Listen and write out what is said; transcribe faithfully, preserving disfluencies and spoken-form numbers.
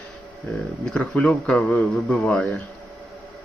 Е, Мікрохвильовка ви- вибиває.